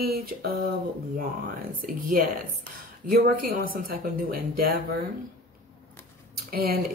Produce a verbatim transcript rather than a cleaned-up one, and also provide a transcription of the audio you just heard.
Page of Wands. Yes, you're working on some type of new endeavor, and